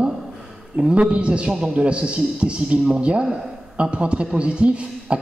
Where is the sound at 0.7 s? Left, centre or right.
Right.